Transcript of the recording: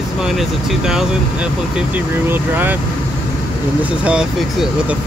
Mine is a 2000 F-150 rear wheel drive, and this is how I fix it with a